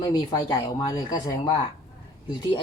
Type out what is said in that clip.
ไม่มีไฟจ่ายออกมาเลยก็แสดงว่า อยู่ที่